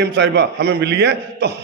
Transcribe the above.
साहिबा हमें मिली है तो।